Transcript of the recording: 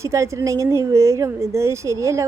കളിച്ചിട്ടുണ്ടെങ്കിൽ നീ വീഴും, ഇത് ശരിയല്ല.